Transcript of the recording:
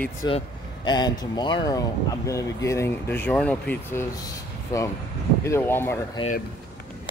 Pizza. And tomorrow I'm gonna be getting DiGiorno pizzas from either Walmart or Heb.